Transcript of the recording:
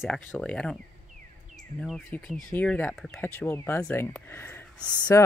Actually. I don't know if you can hear that perpetual buzzing. So.